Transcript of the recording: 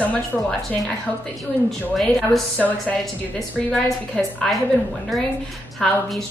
So much for watching. I hope that you enjoyed. I was so excited to do this for you guys because I have been wondering how these